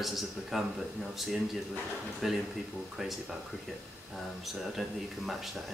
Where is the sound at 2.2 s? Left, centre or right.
Centre.